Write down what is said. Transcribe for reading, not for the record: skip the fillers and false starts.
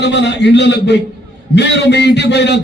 మన ఇండ్లకు పోయి మీరు మీ ఇంటికి పోయినాక.